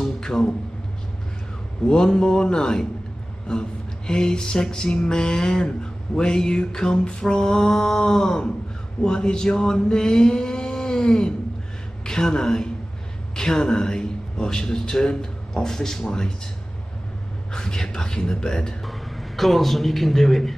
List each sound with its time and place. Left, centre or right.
0.0 s a sound: centre
1.9 s speech: centre
4.1 s mantra: centre
9.0 s a sound: centre
12.0 s a woman's voice: centre
17.5 s speech: centre
18.9 s a man's voice: centre